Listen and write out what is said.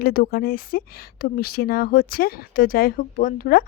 দোকানে এসেছি, তো মিষ্টি নেওয়া হচ্ছে। তো যাই হোক বন্ধুরা।